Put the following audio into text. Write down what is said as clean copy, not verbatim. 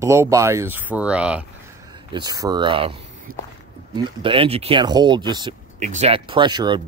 Blowby is for the engine can't hold just exact pressure.